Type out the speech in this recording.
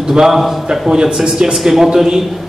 Dva, tak povediať, sestierské motory.